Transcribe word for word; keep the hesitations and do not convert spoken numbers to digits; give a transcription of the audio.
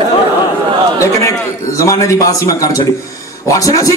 लेकिन एक जमाने की बात सी मैं कर छड़ी। वो आखन।